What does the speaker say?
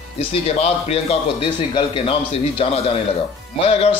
इसी के बाद प्रियंका को देसी गर्ल के नाम से भी जाना जाने लगा। मैं अगर